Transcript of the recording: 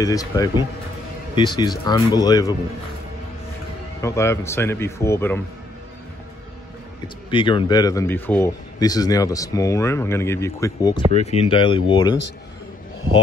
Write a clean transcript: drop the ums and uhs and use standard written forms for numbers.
This, people, this is unbelievable. Not that I haven't seen it before, but it's bigger and better than before. This is now the small room. I'm going to give you a quick walkthrough. If you're in Daly Waters,